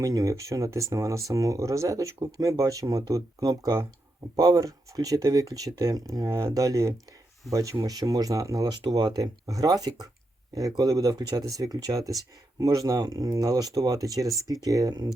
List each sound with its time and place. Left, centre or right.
0.0 s speech: right
8.8 s speech: right